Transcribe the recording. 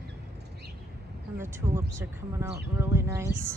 And the tulips are coming out really nice.